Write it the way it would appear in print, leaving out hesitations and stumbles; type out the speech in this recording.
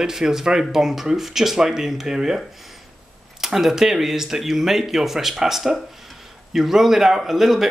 It feels very bomb-proof, just like the Imperia. And the theory is that you make your fresh pasta, you roll it out a little bit